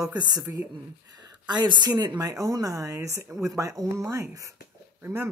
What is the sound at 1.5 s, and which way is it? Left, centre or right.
Speech, right.